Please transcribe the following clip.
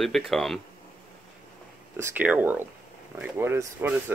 Become the scare world. Like, what is this?